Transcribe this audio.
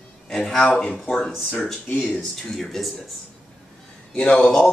And how important search is to your business. You know, of all